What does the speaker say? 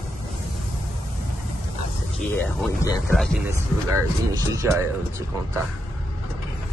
Nossa, aqui é ruim de entrar aqui nesse lugarzinho aqui, que ó, eu vou te contar.